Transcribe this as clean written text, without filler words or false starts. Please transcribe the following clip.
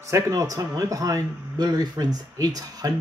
Second all time, only behind Muller-Ifrin's 800.